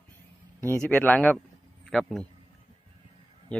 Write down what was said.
21 หลังครับ ครับนี่